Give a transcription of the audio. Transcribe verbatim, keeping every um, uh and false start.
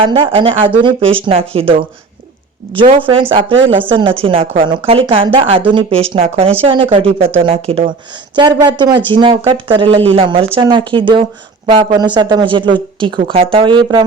કાંદા અને આદુની પેસ્ટ નાખી દો. જો ફ્રેન્ડ્સ, આપણે લસણ નથી નાખવાનું, ખાલી કાંદા આદુની પેસ્ટ નાખવાની છે અને કઢી પત્તો નાખી દો. ત્યારબાદ તેમાં ઝીણા કટ કરેલા લીલા મરચાં નાખી દો. માપ અનુસાર તમે જેટલું તીખું ખાતા હોય એ પ્રમાણે.